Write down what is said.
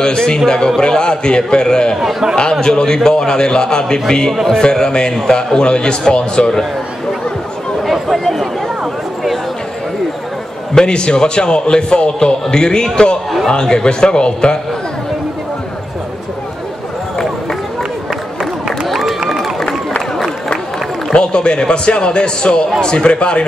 Del sindaco Prelati e per Angelo Di Bona della ADB Ferramenta, uno degli sponsor. Benissimo, facciamo le foto di rito anche questa volta. Molto bene, passiamo adesso, si preparino.